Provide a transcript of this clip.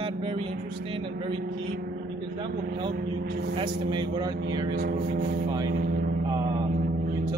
That very interesting and very key, because that will help you to estimate what are the areas where we can find.